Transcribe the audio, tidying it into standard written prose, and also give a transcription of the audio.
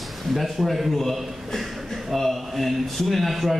And that's where I grew up. And soon after I